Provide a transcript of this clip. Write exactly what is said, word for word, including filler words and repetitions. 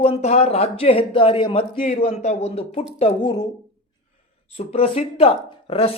ರಾಜ್ಯ ಹೆದ್ದಾರಿಯ ಮಧ್ಯೆ ಇರುವಂತಹ ಒಂದು ಪುಟ್ಟ ಊರು, ಸುಪ್ರಸಿದ್ಧ ರಸ.